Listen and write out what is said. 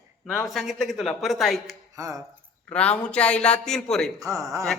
नाव सांगितलं की तुला, परत ऐक. हा. रामूच्या आईला तीन पोरं आहेत. हा हा.